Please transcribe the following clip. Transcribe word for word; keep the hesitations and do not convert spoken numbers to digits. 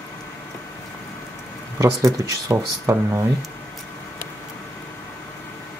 Браслет у часов стальной.